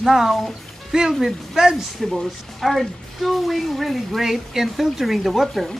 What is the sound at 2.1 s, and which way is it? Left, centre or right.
A woman's voice, centre.